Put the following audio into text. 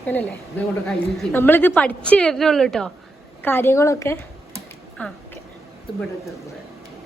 അങ്ങനല്ലേ? ഇതുകൊണ്ട് കഴിഞ്ഞിട്ട്. നമ്മളിത് പഠിച്ചു വരുന്നുള്ളൂ കേട്ടോ കാര്യങ്ങളൊക്കെ. ആ, ഓക്കെ. ഇവിടെ.